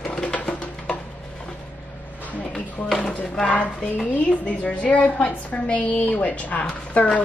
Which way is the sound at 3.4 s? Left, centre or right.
Left.